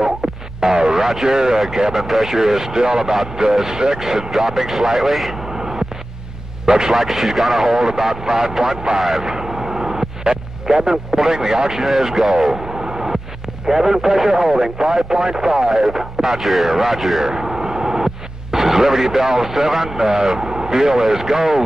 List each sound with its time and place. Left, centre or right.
0.6 s a sound: right
1.2 s speech: right
2.0 s speech: centre
6.6 s speech: right
6.9 s speech: centre
7.8 s speech: centre
9.0 s speech: centre
9.3 s vehicle: centre
12.0 s speech: centre
13.7 s speech: centre
15.9 s radio: centre
16.3 s speech: centre
17.2 s radio: centre
21.0 s speech: centre